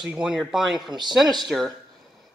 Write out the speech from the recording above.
When you're buying from Sinister,